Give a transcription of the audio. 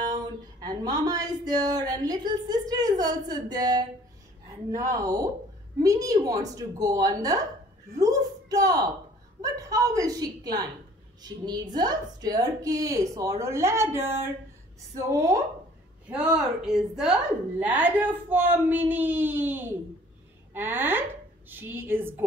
And Mama is there and little sister is also there. And now Mini wants to go on the rooftop. But how will she climb? She needs a staircase or a ladder. So here is the ladder for Mini. And she is